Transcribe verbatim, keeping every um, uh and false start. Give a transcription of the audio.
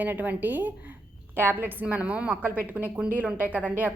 అయినటువంటి ట్యాబ్లెట్స్ని మనము మొక్కలు పెట్టుకునే కుండీలు ఉంటాయి కదండి. ఆ.